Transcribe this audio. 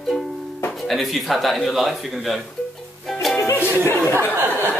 And if you've had that in your life, you're going to go.